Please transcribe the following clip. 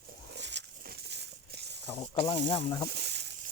เขากำลังงามนะครับ